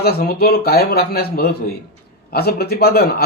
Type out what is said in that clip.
समतोल कायम राखण्यास मदत होईल, असं प्रतिपादन.